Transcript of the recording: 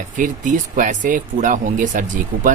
फिर 30 कैसे पूरा होंगे सर जी? कूपन।